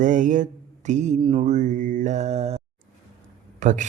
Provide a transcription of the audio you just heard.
ഹൃദയത്തിനുള്ള. പക്ഷേ.